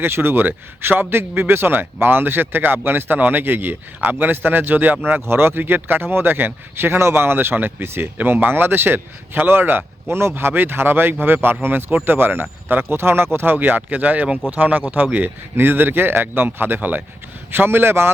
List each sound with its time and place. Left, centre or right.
0.0 s speech: right
5.2 s speech: right